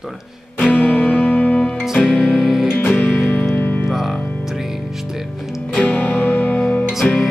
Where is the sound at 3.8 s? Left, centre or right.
Centre.